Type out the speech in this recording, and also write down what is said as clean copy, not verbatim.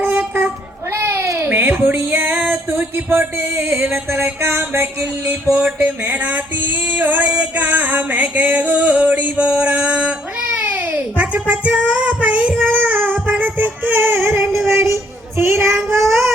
அக்கா. மேப்புடிய தூக்கி போட்டு வெத்தலை காம்ப கிள்ளி போட்டு மேனாத்தி ஓலையக்கா மேக்க கூடி போறா. பச்சை பச்சை பயிர்களா பணத்துக்கு ரெண்டு வடி சீராங்கோ.